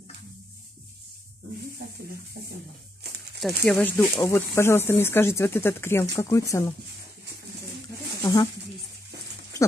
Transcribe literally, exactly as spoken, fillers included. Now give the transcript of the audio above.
Спасибо, спасибо. Так, я вас жду. Вот, пожалуйста, мне скажите, вот этот крем в какую цену? Ага.